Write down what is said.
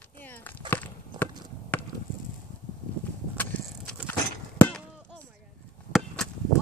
Yeah. Oh my god.